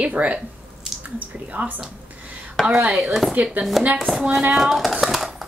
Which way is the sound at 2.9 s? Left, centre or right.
Centre.